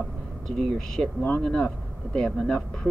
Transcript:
to do your shit long enough that they have enough proof.